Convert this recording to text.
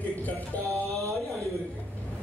கட்டாயம் அழிவு இருக்கு.